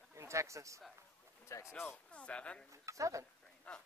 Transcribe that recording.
In Texas. In Texas. No, 7? 7. Oh.